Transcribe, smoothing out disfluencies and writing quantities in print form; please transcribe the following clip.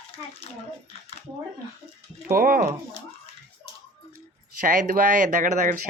పో షాహిద్ బాయ్, దగడ దగడ.